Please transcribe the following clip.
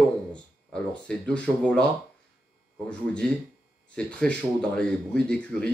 11. Alors ces deux chevaux-là, comme je vous dis, c'est très chaud dans les bruits d'écurie.